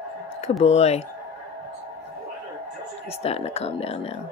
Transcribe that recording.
Good boy. He's starting to calm down now.